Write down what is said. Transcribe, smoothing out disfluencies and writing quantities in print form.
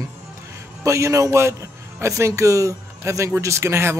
But you know what? I think we're just gonna have